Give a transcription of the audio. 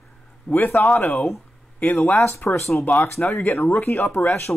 With auto in the last personal box. Now you're getting a rookie upper echelon.